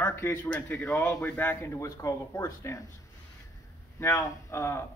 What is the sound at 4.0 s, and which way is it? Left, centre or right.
Speech, left.